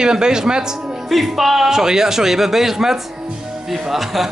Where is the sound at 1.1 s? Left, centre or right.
Centre.